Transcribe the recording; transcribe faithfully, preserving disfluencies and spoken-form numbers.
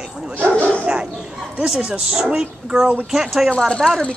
When you adopt a guy. This is a sweet girl. We can't tell you a lot about her.